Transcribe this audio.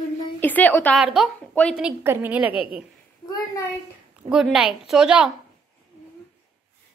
इसे उतार दो, कोई इतनी गर्मी नहीं लगेगी। Good night. Good night, सो जाओ।